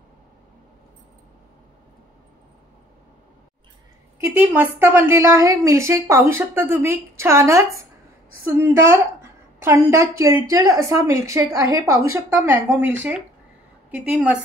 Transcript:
किती मस्त बनलेला आहे मिल्कशेक, पाहू शकता तुम्ही. छानच सुंदर थंड चिळचिळ असा मिल्कशेक आहे, पाहू शकता मँगो मिल्कशेक किती मस्त.